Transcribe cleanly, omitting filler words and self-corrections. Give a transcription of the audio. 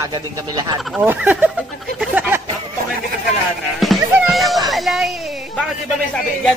Aga din kami lahat. Oh. Ako pa hindi kasalanan. Kasalanan mo pala eh. Bakit di ba may sabi? Yan.